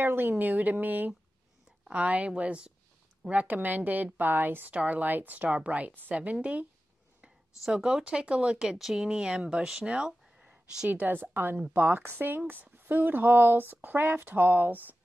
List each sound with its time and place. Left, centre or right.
0.0 s a woman's voice: right
7.6 s speech: centre
9.8 s a sound: centre
10.9 s a woman's voice: right